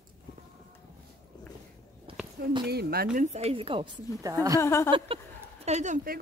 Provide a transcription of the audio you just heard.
손님, 맞는 사이즈가 없습니다. 살 좀 빼고.